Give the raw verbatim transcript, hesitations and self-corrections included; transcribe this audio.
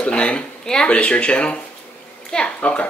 The name? Yeah. But it's your channel? Yeah. Okay.